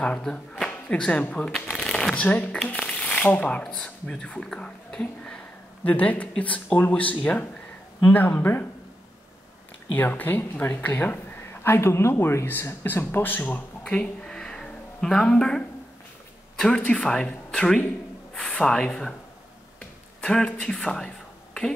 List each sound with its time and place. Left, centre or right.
0.0 s speech: centre
0.7 s a sound: centre
1.9 s shuffling cards: centre
2.2 s speech: left
9.9 s speech: left
11.6 s speech: left; by 21.1 s centre